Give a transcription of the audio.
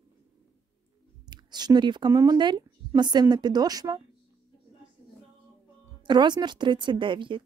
З шнурівками модель, масивна підошва, розмір 39.